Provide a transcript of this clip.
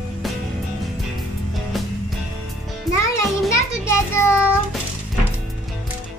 Now we are enough together.